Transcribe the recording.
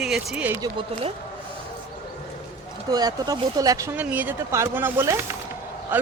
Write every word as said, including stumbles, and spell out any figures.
গেছি এই যে বোতলে। তো এতটা বোতল একসঙ্গে নিয়ে যেতে পারবো না বলে।